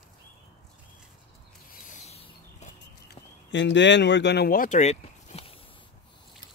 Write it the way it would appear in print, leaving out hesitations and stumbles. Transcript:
And then we're gonna water it.